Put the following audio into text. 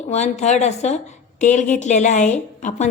1/3 असं तेल घेतलेलं आहे. आपण.